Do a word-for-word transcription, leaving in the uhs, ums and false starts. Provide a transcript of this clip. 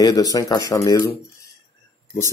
É só encaixar mesmo. Você